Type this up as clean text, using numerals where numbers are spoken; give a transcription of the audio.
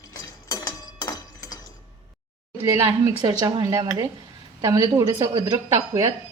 घेतलेला आहे मिक्सरच्या भांड्यामध्ये, त्यामध्ये थोडंसं अद्रक टाकूयात.